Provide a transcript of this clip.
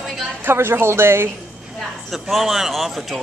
Covers your whole day. The Pauline Offertory.